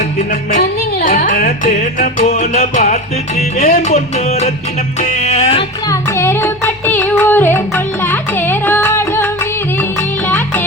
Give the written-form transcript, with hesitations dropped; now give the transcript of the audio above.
ரத்தினமே. வந்தீங்களா? உன்னை தேனை போல பார்த்துக்குவேன் பொண்ணு ரத்தினமே. மச்சான் தெருப்பட்டி ஊருக்குள்ள தேரோடும் வீதியில.